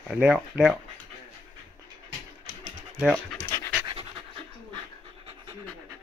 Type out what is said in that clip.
Leo, leo. Leo.